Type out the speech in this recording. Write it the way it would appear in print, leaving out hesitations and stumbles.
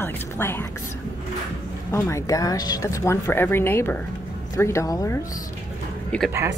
All these flags. Oh my gosh, that's one for every neighbor. $3. You could pass